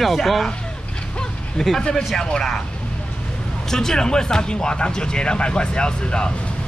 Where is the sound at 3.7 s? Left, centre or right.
Centre.